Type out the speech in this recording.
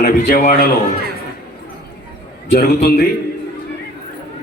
మన విజయవాడలో జరుగుతుంది.